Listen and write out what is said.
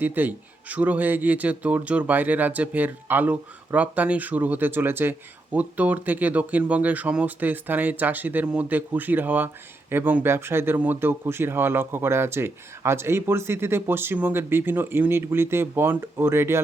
দিতেই শুরু হয়ে গিয়েছে তোড়জোড়। বাইরের রাজ্যে ফের আলু রপ্তানি শুরু হতে চলেছে। উত্তর থেকে দক্ষিণবঙ্গের সমস্ত স্থানে চাষিদের মধ্যে খুশির হাওয়া এবং ব্যবসায়ীদের মধ্যেও খুশির হাওয়া লক্ষ্য করা যাচ্ছে। আজ এই পরিস্থিতিতে পশ্চিমবঙ্গের বিভিন্ন ইউনিটগুলিতে বন্ড ও রেডিয়াল।